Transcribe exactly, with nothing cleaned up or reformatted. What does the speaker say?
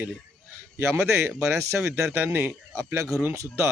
केली. यामध्ये बऱ्याचशा विद्यार्थ्यांनी आपल्या घरूनसुद्धा.